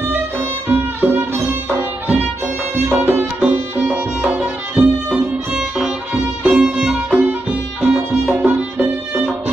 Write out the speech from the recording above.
(no speech)